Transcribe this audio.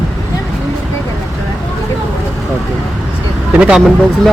Okay. പിന്നെ comment ബോക്സിൽ.